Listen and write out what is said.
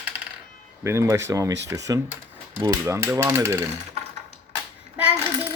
Benim başlamamı istiyorsun. Buradan devam edelim. Bence benim.